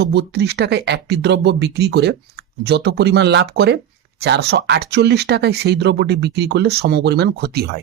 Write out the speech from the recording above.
32 টাকায় একটি দ্রব্য বিক্রি করে যত পরিমাণ লাভ করে, 448 টাকায় সেই দ্রব্যটি বিক্রি করলে সমপরিমাণ ক্ষতি হয়।